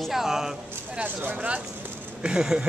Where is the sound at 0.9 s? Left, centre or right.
Right.